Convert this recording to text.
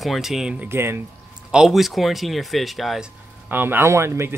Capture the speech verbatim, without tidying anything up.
Quarantine again. Always quarantine your fish, guys. Um, I don't want to make this.